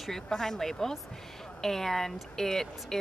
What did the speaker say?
Truth Behind Labels, and it